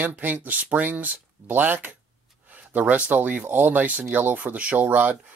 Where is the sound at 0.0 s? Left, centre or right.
Right.